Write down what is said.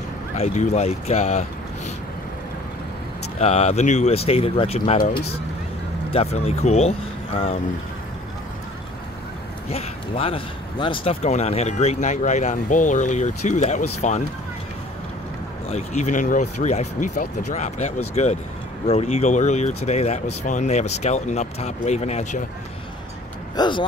I do like the new estate at Wretched Meadows. Definitely cool. Yeah, a lot of stuff going on. Had a great night ride on Bull earlier too. That was fun. Like even in row 3, we felt the drop. That was good. Rode Eagle earlier today. That was fun. They have a skeleton up top waving at you. There's a lot.